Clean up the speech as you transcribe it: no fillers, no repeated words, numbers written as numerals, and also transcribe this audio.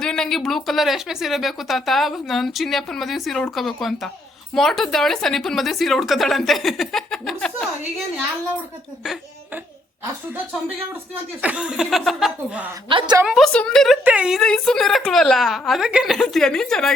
ನಂಗೆ blue colour ರೇಷ್ಮೆ ಸೀರೆ ಬೇಕು ತಾತ, ನಾನು ಚಿನ್ನಪ್ಪನ ಮದುವೆ ಸೀರೆ ಉಡ್ಕೋಬೇಕು ಅಂತ. ಮೋಟದ ಅವಳೆ ಸನೀಪನ ಮದುವೆ ಸೀರೆ ಉಡ್ಕೋತಾಳಂತೆ. ಉಡ್ಸು, ಈಗೇನ್ ಎಲ್ಲ ಹುಡ್ಕತ್ತಾರ? ಅಷ್ಟುದ್ದ ಚೊಂಬಿಗೆ ಉಡಿಸ್ತೀವಿ ಅಂತ ಎಷ್ಟು ಹುಡುಗಿ ಉಡ್ಸೋಕಾಕಲ್ವಾ? ಆ ಚಂಬು ಸುಮ್ನಿರುತ್ತೆ, ಇದು ಸುಮ್ನಿರಕ್ಲ್ವಲ್ಲ, ಅದಕ್ಕೆ ಹೇಳ್ತೀಯ ನೀನ್ ಚೆನ್ನಾಗಿ.